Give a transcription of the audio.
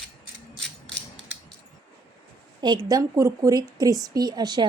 एकदम कुरकुरीत क्रिस्पी असे.